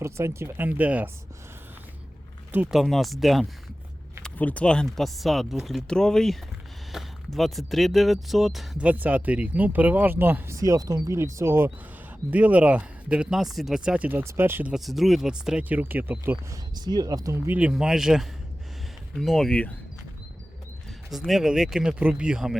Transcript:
НДС. Тут у нас йде Volkswagen Passat 2-літровий, 23 900, 20 рік. Ну, переважно всі автомобілі цього дилера 19, 20, 21, 22, 23 роки. Тобто всі автомобілі майже нові, з невеликими пробігами.